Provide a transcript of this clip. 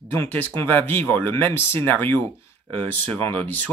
Donc, est-ce qu'on va vivre le même scénario ce vendredi soir?